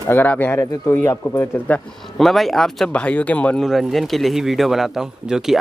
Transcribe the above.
अगर आप यहाँ रहते तो ही आपको पता चलता। मैं भाई आप सब भाइयों के मनोरंजन के लिए ही वीडियो बनाता हूँ, जो कि।